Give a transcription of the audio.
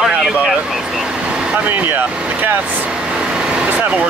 Mad about it. I mean, yeah, the cats just haven't worked.